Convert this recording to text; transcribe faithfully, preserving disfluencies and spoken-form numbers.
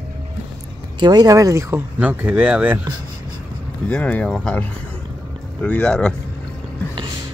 Que va a ir a ver, dijo. No, que ve a ver. Yo no iba a bajar. Olvidaros.